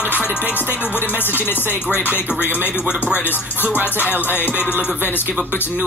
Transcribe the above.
Credit bank statement with a message in it say great bakery, or maybe where the bread is. Flew out to LA, baby, look at Venice, give a bitch a new.